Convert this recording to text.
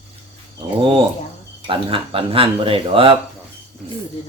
โอ้ ปันหะปันหันบ่ได้ดอก คือเด้